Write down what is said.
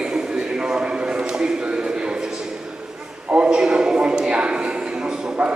Gruppi di rinnovamento dello spirito della diocesi. Oggi, dopo molti anni, il nostro padre